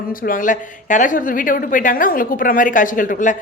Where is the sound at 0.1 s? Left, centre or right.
Left.